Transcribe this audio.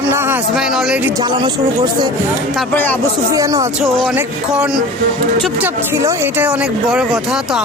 না, হাসমাইন অলরেডি জ্বালানো শুরু করছে। তারপরে আবু সুফিয়ানও আছে, ও অনেকক্ষণ চুপচাপ ছিল, এটাই অনেক বড় কথা। তো।